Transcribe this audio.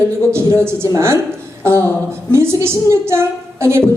열리고 길어지지만 민수기 16장에.